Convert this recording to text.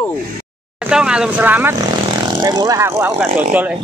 Itu ngalum selamat. Saya mulai aku gak dodol.